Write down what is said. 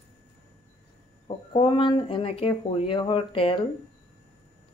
অকণমান এনেকৈ সৰিয়হৰ তেল।